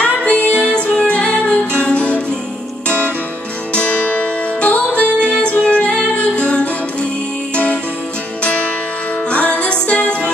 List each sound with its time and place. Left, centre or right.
0.0 s music: left
3.7 s music: left